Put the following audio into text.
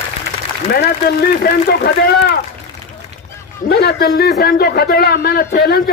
मैंने दिल्ली से इनको खदेड़ा, मैंने दिल्ली से इनको खदेड़ा, मैंने चैलेंज।